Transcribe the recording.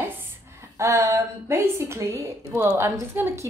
Basically, well, I'm just gonna keep